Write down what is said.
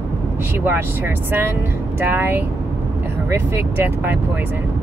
She watched her son die a horrific death by poison.